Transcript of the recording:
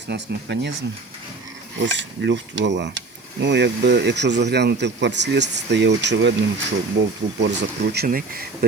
У нас механізм, ось люфт вала. Ну, якби, якщо заглянути в парцліст, стає очевидним, що болт в упор закручений.